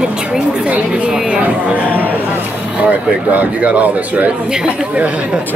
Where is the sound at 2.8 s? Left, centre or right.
Right.